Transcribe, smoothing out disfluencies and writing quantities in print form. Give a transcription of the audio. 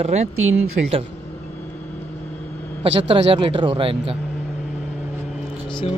कर रहे हैं 3 फिल्टर, 75,000 लीटर हो रहा है इनका।